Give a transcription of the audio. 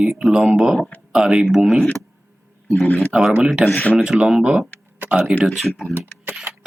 লম্ব আর এই ভূমি ভূমি। আবার বলি, ট্যান থিটা মানে হচ্ছে লম্ব আর এটা হচ্ছে ভূমি।